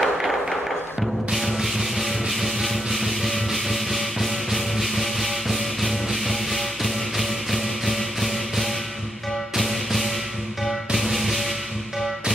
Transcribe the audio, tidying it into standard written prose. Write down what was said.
(no speech)